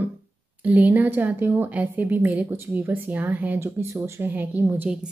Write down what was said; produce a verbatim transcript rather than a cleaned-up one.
लेना चाहते हो। ऐसे भी मेरे कुछ व्यूवर्स यहाँ हैं जो कि सोच रहे हैं कि मुझे किसी।